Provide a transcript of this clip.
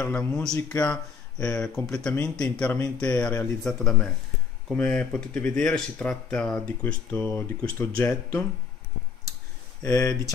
La musica completamente, interamente realizzata da me. Come potete vedere, si tratta di questo oggetto.